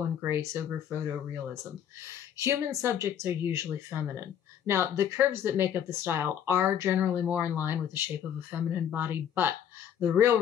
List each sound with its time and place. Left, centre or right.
0.2 s speech: right
2.3 s speech: right